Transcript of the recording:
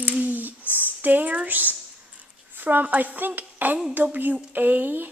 The stairs from, I think, NWA.